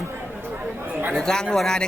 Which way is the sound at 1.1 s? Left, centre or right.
Centre.